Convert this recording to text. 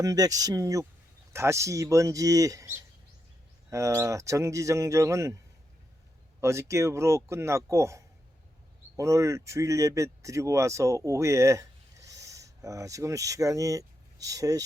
316-2번지 정지정정은 어저께부로 끝났고 오늘 주일 예배 드리고 와서 오후에 지금 시간이 3시.